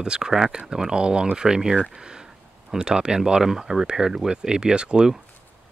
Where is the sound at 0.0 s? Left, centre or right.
Centre.